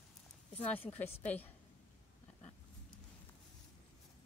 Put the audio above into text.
It's nice and crispy, like that.